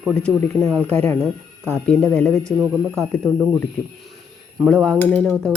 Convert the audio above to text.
പൊടിച്ച് കുടിക്കുന്ന ആൾക്കാരാണ്. കാപ്പീന്റെ വില വെച്ച് നോക്കുമ്പോൾ കാപ്പിത്തൊണ്ടും കുടിക്കും. നമ്മൾ വാങ്ങുന്നതിനകത്ത്.